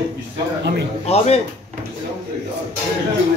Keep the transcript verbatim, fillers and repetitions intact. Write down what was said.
Amin. Abi.